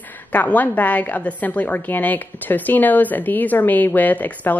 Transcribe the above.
Got one bag of the Simply Organic Tostinos. These are made with expeller